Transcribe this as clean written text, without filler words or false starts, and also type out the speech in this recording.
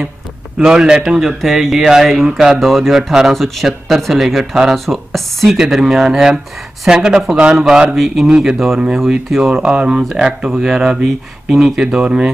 Lord लेटन जो थे ये आए, इनका दौर जो 1876 से लेकर 1880 के दरमियान है। सेकंड अफगान वार भी इन्हीं के दौर में हुई थी और आर्म्स एक्ट वगैरह भी इन्हीं के दौर में।